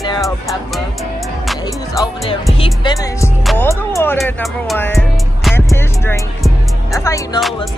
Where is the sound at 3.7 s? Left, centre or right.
Centre.